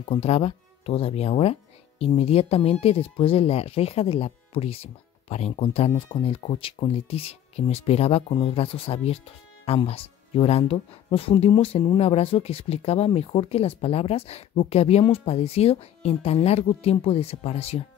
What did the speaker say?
Encontraba, todavía ahora, inmediatamente después de la reja de la Purísima, para encontrarnos con el coche y con Leticia, que me esperaba con los brazos abiertos. Ambas, llorando, nos fundimos en un abrazo que explicaba mejor que las palabras lo que habíamos padecido en tan largo tiempo de separación.